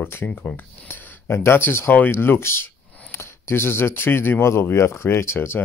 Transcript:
KingKong. And that is how it looks. This is a 3D model we have created.